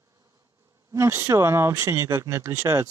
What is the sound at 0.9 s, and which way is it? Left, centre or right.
Speech, right.